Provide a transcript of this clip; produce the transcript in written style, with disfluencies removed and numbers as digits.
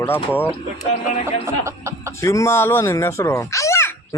ಬಿಡಪ್ಪ. ಸಿಂಹ ಅಲ್ವಾ ನಿನ್ನ ಹೆಸರು?